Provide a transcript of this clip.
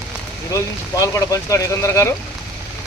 ఈ రోజు నుంచి పాలు కూడా పంచుతాడు యుగంధర్ గారు.